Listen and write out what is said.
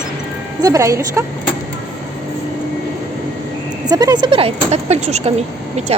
Забирай, Ілюшка. Забирай, забирай. Так пальчушками витягуй.